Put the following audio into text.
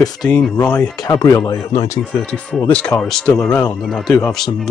15 Rye Cabriolet of 1934. This car is still around, and I do have some